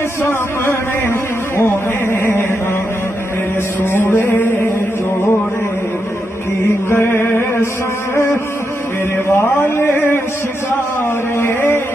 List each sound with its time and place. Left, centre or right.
0.3 s speech: left
2.1 s mantra: left
3.8 s mantra: left
6.9 s mantra: left
9.3 s mantra: left
11.3 s mantra: left